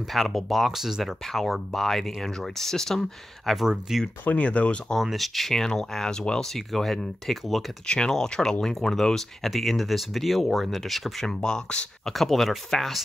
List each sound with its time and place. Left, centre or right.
0.1 s speech: centre
0.7 s speech: centre
1.3 s speech: centre
3.9 s speech: centre
4.3 s speech: left
5.1 s speech: centre
7.8 s speech: left; by 11.2 s centre
11.2 s speech: centre
12.1 s speech: centre